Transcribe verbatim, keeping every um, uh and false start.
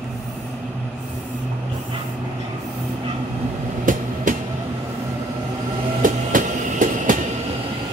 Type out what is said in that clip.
(no speech)